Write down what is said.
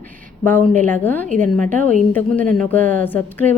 బాగుండేలాగా ఇదనమాట. ఇంతకుముందు నన్ను ఒక సబ్స్క్రైబర్.